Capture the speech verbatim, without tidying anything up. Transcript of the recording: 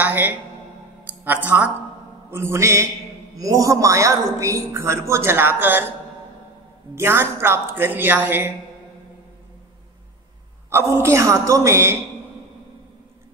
है, अर्थात उन्होंने मोह माया रूपी घर को जलाकर ज्ञान प्राप्त कर लिया है। अब उनके हाथों में।